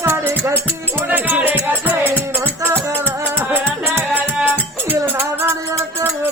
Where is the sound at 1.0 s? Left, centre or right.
Right.